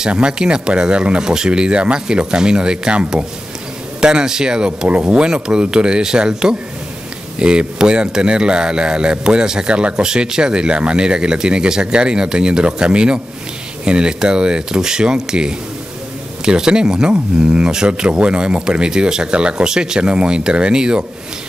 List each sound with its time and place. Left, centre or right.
0.0 s a man's voice: centre
4.8 s a man's voice: right